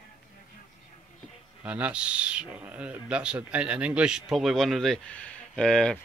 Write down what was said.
And that's in English probably one of the